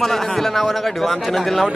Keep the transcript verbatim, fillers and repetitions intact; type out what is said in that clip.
नंदीला नाव नका ठेवू, आमच्या नंदीला नाव.